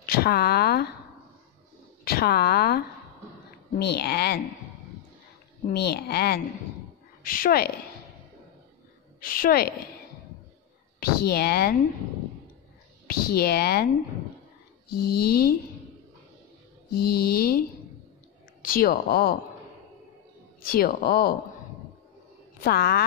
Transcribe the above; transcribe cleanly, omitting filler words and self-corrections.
茶，茶，免，免，税，税，便，便，宜，宜，酒，酒，杂。